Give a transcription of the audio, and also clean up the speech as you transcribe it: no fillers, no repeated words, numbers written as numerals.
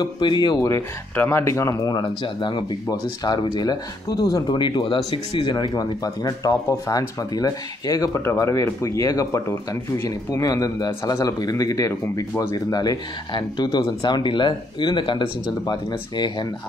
மிகப்பெரிய ஒரு ட்ராமாட்டிக்கான மூவ் நடந்துச்சு. அதுதாங்க Bigg Boss star விஜயில் 2022, அதாவது 6 சீசன் வரைக்கும் வந்து பார்த்தீங்கன்னா top of fans மத்தியில் ஏகப்பட்ட வரவேற்பு, ஏகப்பட்ட ஒரு கன்ஃபியூஷன், எப்பவுமே வந்து இந்த சலசலப்பு இருந்துக்கிட்டே இருக்கும் பிக் பாஸ் இருந்தாலே. அண்ட் 2017 இருந்த கண்டஸ்டன்ஸ் வந்து பார்த்தீங்கன்னா ஸ்னேகன்,